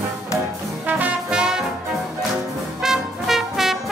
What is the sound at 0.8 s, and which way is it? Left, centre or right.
Music, centre.